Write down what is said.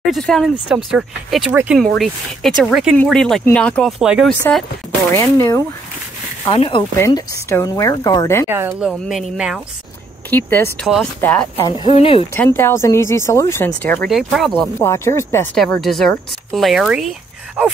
I just found in this dumpster. It's Rick and Morty. It's a Rick and Morty like knockoff Lego set. Brand new, unopened stoneware garden. Got a little Minnie Mouse. Keep this, toss that, and who knew? 10,000 easy solutions to everyday problems. Watchers, best ever desserts. Larry. Oh,